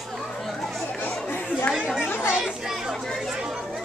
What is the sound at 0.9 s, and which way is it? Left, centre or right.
Chatter, left.